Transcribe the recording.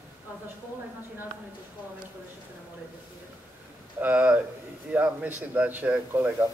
A za škole, znači nastavnici u školama isto više se ne moraju testirati? Ja mislim da će kolega